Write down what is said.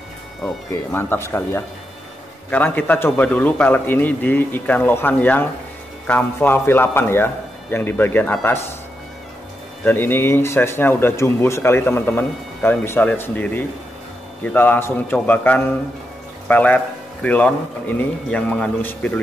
Oke, mantap sekali ya. Sekarang kita coba dulu pelet ini di ikan lohan yang Kamfa V8 ya, yang di bagian atas. Dan ini size-nya udah jumbo sekali teman-teman. Kalian bisa lihat sendiri. Kita langsung cobakan pelet Krilon ini yang mengandung spirulina.